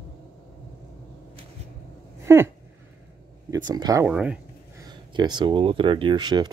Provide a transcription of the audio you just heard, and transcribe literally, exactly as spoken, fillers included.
Hmm. Get some power, eh? Okay, so we'll look at our gear shift.